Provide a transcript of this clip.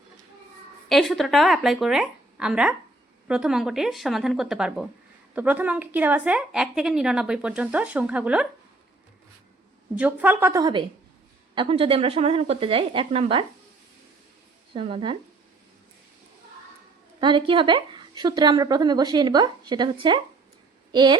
এই সূত্রটাও অ্যাপ্লাই করে আমরা প্রথম অঙ্কটির সমাধান করতে পারবো। তো প্রথম অঙ্কে কী দেওয়া আছে? 1 থেকে 99 পর্যন্ত সংখ্যাগুলোর যোগফল কত হবে? এখন যদি আমরা সমাধান করতে যাই, 1 নাম্বার সমাধান, তাহলে কি হবে? সূত্রে আমরা প্রথমে বসিয়ে নেব, সেটা হচ্ছে এন।